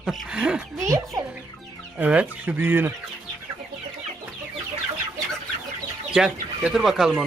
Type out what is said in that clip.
Büyüğü mü severim? Evet, şu büyüğünü. Gel, getir bakalım onu.